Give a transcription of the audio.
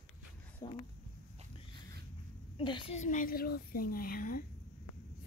So, this is my little thing I have.